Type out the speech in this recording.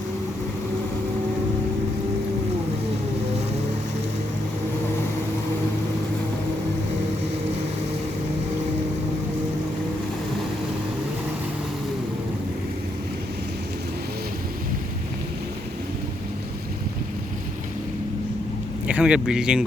এখানকার বিল্ডিং।